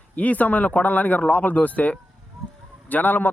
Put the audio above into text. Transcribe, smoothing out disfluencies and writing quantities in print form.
ఈ సమయంలో కొడాలి నాని గారు లోపల దోస్తే జనాలు.